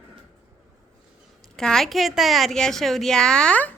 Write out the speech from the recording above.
काय खेळताय आर्या शौर्या?